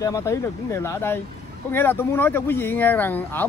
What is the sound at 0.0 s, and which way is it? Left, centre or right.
Speech, centre.